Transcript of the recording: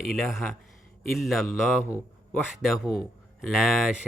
ইলাহা ইল্লাল্লাহু ওয়াহদাহু লা।